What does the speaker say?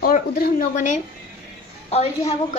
और उधर हम लोगों ने ऑयल जो है वो।